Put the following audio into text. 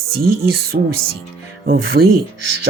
Ісусі, ви, що